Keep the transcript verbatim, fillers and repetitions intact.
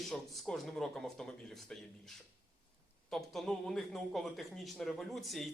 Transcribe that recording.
Що з кожним роком автомобілів стає більше. Тобто, ну, у них науково-технічна революція, і